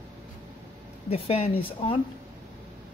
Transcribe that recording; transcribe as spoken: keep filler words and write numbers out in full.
The fan is on.